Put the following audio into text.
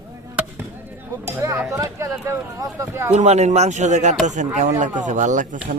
কুরবানির মাংস যে কাটতেছেন কেমন লাগতেছে? ভালো লাগতেছে না?